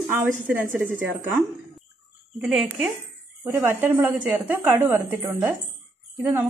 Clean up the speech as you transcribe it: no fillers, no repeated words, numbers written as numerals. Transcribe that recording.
ആവശ്യത്തിനനുസരിച്ച് ചേർക്കാം. ഇതിലേക്ക് ഒരു വറ്റൽമുളക് ചേർത്ത് കടു വറുത്തിട്ടുണ്ട്. ഇത് നമുക്ക്